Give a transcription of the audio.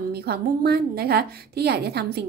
มีความมุ่งมั่นนะคะ ที่อยากจะทำสิ่ง